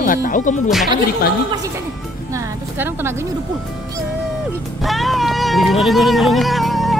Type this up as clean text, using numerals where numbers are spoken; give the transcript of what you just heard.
Nggak tahu kamu belum makan dari pagi. Nah, terus sekarang tenaganya udah full. Gimana, gimana, gimana?